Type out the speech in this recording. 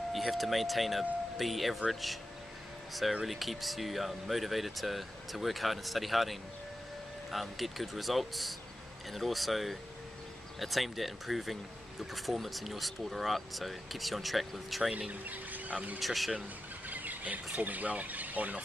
You have to maintain a B average, so it really keeps you motivated to work hard and study hard and get good results. And it's aimed at improving your performance in your sport or art, so it keeps you on track with training, nutrition and performing well on and off.